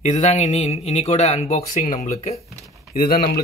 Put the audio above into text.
இதுதாங்க இன்னைக்கோட அன்பாக்சிங் நம்மளுக்கு. இதுதான் நம்மளுக்கு.